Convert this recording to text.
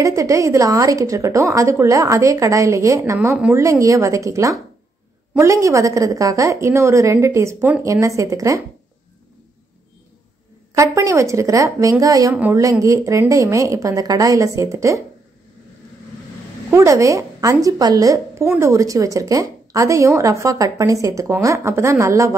எடுத்துட்டு இதில் ஆறிக்கிட்டு இருக்கட்டும். அதுக்குள்ளே அதே கடாயிலேயே நம்ம முள்ளங்கியை வதக்கிக்கலாம். முள்ளங்கி வதக்கிறதுக்காக இன்னும் ஒரு 2 டீஸ்பூன் எண்ணெய் சேர்த்துக்கிறேன். கட் பண்ணி வச்சிருக்கிற வெங்காயம் முள்ளங்கி ரெண்டையுமே இப்போ அந்த கடாயில் சேர்த்துட்டு கூடவே 5 பல்லு பூண்டு உரித்து வச்சுருக்கேன். அதையும் ரஃப்பாக கட் பண்ணி சேர்த்துக்கோங்க. அப்போ தான் நல்லா